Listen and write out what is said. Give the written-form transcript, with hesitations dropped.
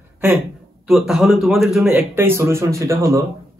হ্যাঁ, তো তাহলে তোমাদের জন্য একটাই সলিউশন, সেটা হলো